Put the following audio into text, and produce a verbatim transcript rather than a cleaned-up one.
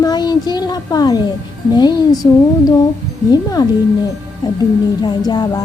မာယဉ်ကျေးလှပတဲ့နန်းရင်ဆိုသောမြေးမလေးနဲ့အတူနေထိုင်ကြပါ။